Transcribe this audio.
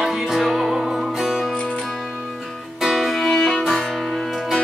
Your door.